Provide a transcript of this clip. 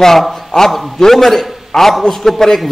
आप जो मैं आप उसके ऊपर एक।